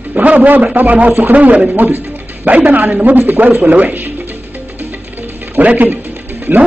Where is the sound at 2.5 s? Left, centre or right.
Right.